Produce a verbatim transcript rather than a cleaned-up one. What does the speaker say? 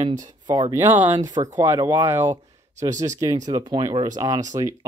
far beyond for quite a while. So it's just getting to the point where it was honestly